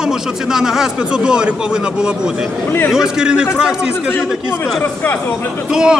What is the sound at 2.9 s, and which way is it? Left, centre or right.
Speech, centre.